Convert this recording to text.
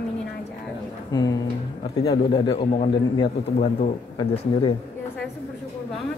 Aminin aja gitu. Artinya udah ada omongan dan niat untuk bantu Kak Jess sendiri ya? Ya saya sih bersyukur banget.